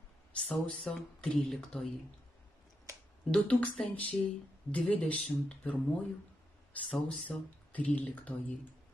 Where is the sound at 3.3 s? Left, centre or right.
Centre.